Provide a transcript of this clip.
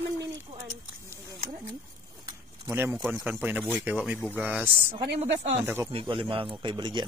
Man minikuan. Muna mong kuan kan panginabuhi kay wa may bugas. O kanimo best oh. Mandakop mig alimango kay baligya.